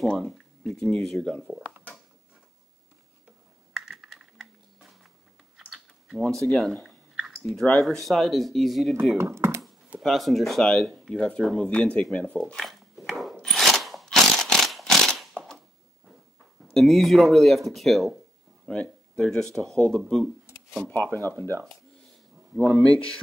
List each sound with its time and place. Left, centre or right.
0.0 s speech: centre
3.7 s typing: centre
6.2 s speech: centre
7.2 s clicking: centre
7.8 s speech: centre
9.2 s speech: right
9.9 s speech: centre
12.6 s a sound: centre
16.7 s speech: centre
18.7 s speech: centre
20.9 s speech: left
22.7 s speech: centre